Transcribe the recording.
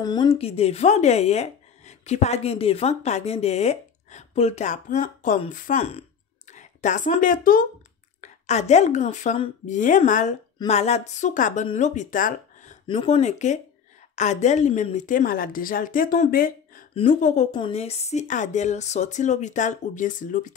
Moun ki devan dèyè, ki pa gen devan, ki pa gen dèyè, pou l ta pran kòm fanm. Ta sanble tou, Adèle gran fanm byen mal, malad sou kabann lopital, nou konnen ke Adèle li menm li te malad deja, li te tonbe, nou poko konnen si Adèle sòti lopital oubyen si lopital.